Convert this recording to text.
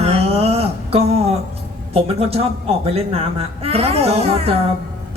ก็ผมเป็นคนชอบออกไปเล่นน้ำฮะ ครับผม ก็จะ